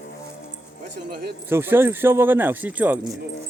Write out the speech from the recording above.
Бачиш, ноги. Це все вороне, всі чорні. Ну,